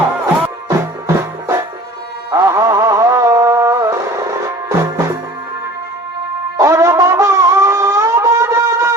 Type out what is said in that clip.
আহা, ওরে বাবা।